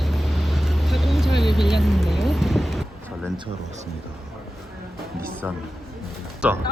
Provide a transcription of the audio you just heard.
자동차를 빌렸는데요. 자, 렌트하러 왔습니다. 닛산. 자.